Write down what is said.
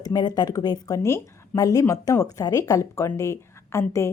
కొత్తిమీర తరుగు వేసుకొని మళ్ళీ మొత్తం ఒకసారి కలుపుకోండి. అంతే.